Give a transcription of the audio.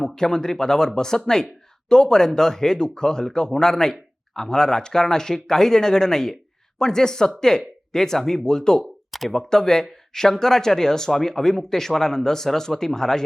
मुख्यमंत्री पदावर बसत नाहीत तोपर्यंत हे दुःख हलकं होणार नाही. आम्हाला राजकारणाशी काही देणं घेणं नाहीये, पण जे सत्य आहे तेच आम्ही बोलतो. हे वक्तव्य आहे शंकराचार्य स्वामी अविमुक्तेश्वरानंद सरस्वती महाराज.